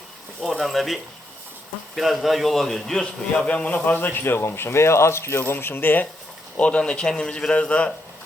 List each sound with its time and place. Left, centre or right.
0.5 s a man's voice: centre
2.0 s a man's voice: centre
3.4 s a man's voice: left
6.6 s a man's voice: centre